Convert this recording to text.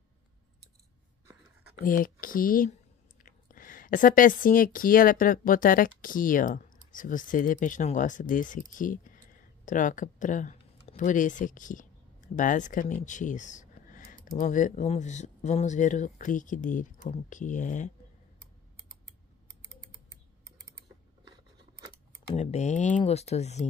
E aqui, essa pecinha aqui, ela é pra botar aqui, ó. Se você, de repente, não gosta desse aqui, troca por esse aqui. Basicamente isso. Então, vamos ver o clique dele, como que é. É bem gostosinho.